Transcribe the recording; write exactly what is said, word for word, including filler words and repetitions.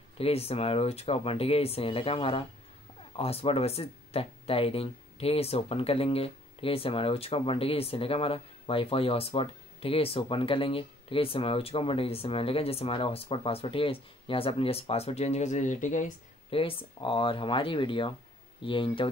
ठीक है, जिससे हमारा हो चुका ओपन, ठीक है। इससे लगा हमारा hotspot versus tethering, ठीक है, इसे ओपन कर लेंगे, ठीक है। इससे हमारा हो चुका ओपन, ठीक है। इससे लगा हमारा वाईफाई हॉटस्पॉट, ठीक है, इसे ओपन कर लेंगे, ठीक है। इससे हमारा हो चुका ओपन, ठीक है। जिससे हमारा लगा जैसे हमारा हॉटस्पॉट पासवर्ड, ठीक है, यहाँ से अपने जैसे पासवर्ड चेंज कर सकते हैं, ठीक है, ठीक है। और हमारी वीडियो ये।